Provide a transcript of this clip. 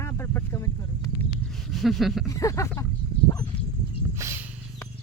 पटपट कमेंट करो.